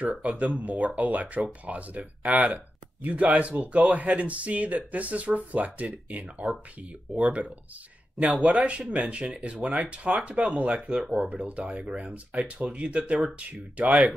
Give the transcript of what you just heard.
Of the more electropositive atom. You guys will go ahead and see that this is reflected in our p orbitals. Now, what I should mention is when I talked about molecular orbital diagrams, I told you that there were two diagrams.